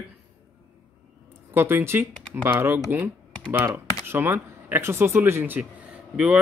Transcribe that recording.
কত ইঞ্চি? 12 গুণ 12 সমান 144 ইঞ্চি।